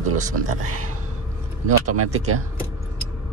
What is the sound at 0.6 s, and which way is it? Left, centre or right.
Speech, right.